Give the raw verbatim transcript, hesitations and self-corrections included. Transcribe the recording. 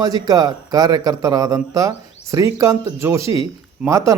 ಸಾಮಾಜಿಕ ಕಾರ್ಯಕರ್ತರಾದಂಥ ಶ್ರೀಕಾಂತ್ ಜೋಶಿ ಮಾತನಾಡಿ.